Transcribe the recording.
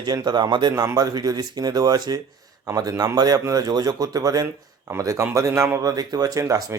তারা আমাদের নাম্বার ভিডিওর স্ক্রিনে দেওয়া আছে, আমাদের নাম্বারে আপনারা যোগাযোগ করতে পারেন। আমাদের কোম্পানির নাম আপনারা দেখতে পাচ্ছেন রাশমি।